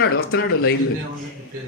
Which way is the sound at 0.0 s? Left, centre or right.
Left.